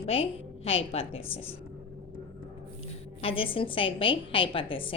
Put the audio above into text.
By hypotenuse, adjacent side by hypotenuse.